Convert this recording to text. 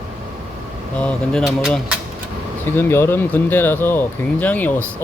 근대나물은 지금 여름 근대라서 굉장히